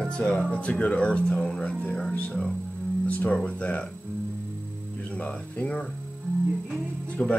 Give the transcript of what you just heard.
That's a good earth tone right there. So let's start with that. Using my finger. Let's go back.